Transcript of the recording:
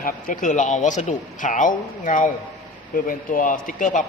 ครับก็คือเราเอาวัสดุขาวเงา คือเป็นตัวสติ๊กเกอร์